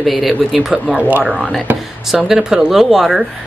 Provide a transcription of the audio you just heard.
It when you put more water on it. So I'm going to put a little water.